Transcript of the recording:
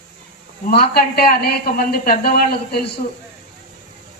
మాకంటే అనేక మంది పెద్దవాళ్ళకు తెలుసు.